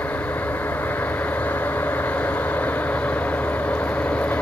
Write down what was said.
(no speech)